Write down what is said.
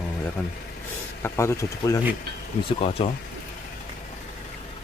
약간 딱 봐도 저축 불량이 좀 있을 것 같죠.